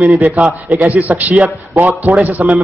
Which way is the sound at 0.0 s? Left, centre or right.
Right.